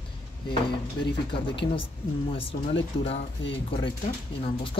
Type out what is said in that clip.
Verificar de que nos muestra una lectura correcta en ambos casos.